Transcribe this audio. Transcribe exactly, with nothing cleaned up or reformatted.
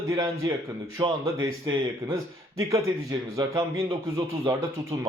Dirence yakındık. Şu anda desteğe yakınız. Dikkat edeceğimiz rakam bin dokuz yüz otuzlarda tutunma.